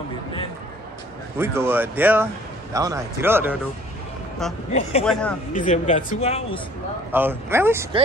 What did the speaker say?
We go up there. I don't know how to get up there though. Huh? What happened? He said we got 2 hours. Oh, man, we straight.